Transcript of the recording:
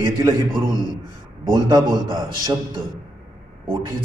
येतीलही भरून, बोलता बोलता शब्द ओठी.